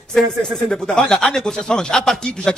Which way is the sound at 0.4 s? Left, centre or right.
Centre.